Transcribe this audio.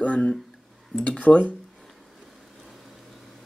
On deploy.